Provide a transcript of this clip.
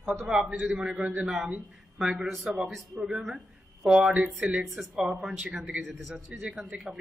অথবা আপনি যদি মনে করেন যে না, আমি মাইক্রোসফট অফিস প্রোগ্রামে word, Excel, access, power point সেখান থেকে যেতে চাচ্ছি, যেখান থেকে আপনি।